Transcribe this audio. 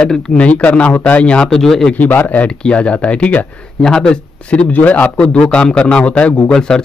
Add नहीं करना होता है, यहाँ पे जो है एक ही बार ऐड किया जाता है, ठीक है। यहाँ पे सिर्फ जो है आपको दो काम करना होता है गूगल सर्च।